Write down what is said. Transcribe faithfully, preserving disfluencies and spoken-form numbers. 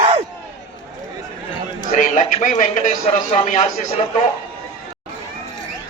శ్రీ లక్ష్మీ వెంకటేశ్వర స్వామి ఆశీస్సులతో.